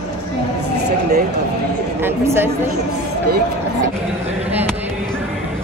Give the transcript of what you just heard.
This is the second day of the And precisely steak.